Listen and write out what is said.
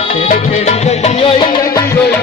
تینوں کیہڑی لگی ہوئی، لگی ہوئی۔